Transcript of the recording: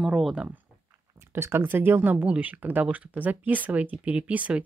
Родом. То есть как задел на будущее, когда вы что-то записываете, переписываете.